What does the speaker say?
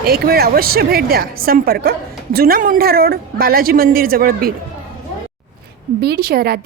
एक वेळ अवश्य भेट द्या. संपर्क: जुना मोंढा रोड, बालाजी मंदिर जवळ, बीड. बीड शहरातील.